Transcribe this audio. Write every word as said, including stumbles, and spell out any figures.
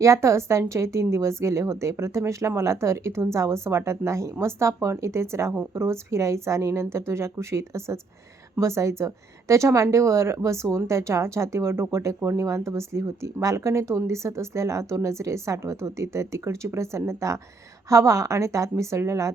यातच त्यांचे तीन दिवस गेले होते. प्रथमेशला मला तर इथून जावंसं वाटत नाही. मस्त आपण इथेच राहू. रोज फिरायचं आणि नंतर तुझ्या कुशीत असंच बसायचं. त्याच्या मांडीवर बसून त्याच्या छातीवर डोकं टेकवून निवांत बसली होती. बाल्कनीतून दिसत असलेला तो नजरेत साठवत होती तर तिकडची प्रसन्नता, हवा आणि त्यात मिसळलेला.